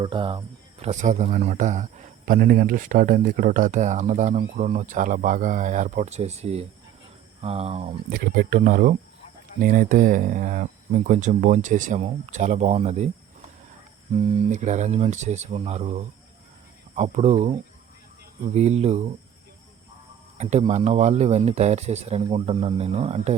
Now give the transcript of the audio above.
ప్రసాదం అనమాట. 12 గంటలకు స్టార్ట్ అయింది. ఇక్కడ అయితే అన్నదానం కూడా చాలా బాగా ఏర్పాటు చేసి ఇక్కడ పెట్టున్నారు. నేనైతే మేము కొంచెం భోంచేసాము, చాలా బాగున్నది. ఇక్కడ అరేంజ్మెంట్స్ చేసి ఉన్నారు. అప్పుడు వీళ్ళు అంటే మన వాళ్ళు ఇవన్నీ తయారు చేశారు అనుకుంటున్నాను నేను. అంటే.